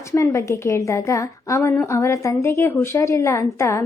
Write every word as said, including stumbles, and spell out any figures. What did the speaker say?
Watchman ಬಗ್ಗೆ ಕೇಳಿದಾಗ ಅವನು ಅವರ ತಂದೆಗೆ ಹುಷಾರಿಲ್ಲ ಅಂತ.